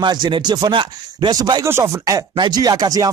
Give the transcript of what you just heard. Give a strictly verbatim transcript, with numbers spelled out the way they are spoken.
Match ne tiefo na the Super Eagles of uh, Nigeria kase.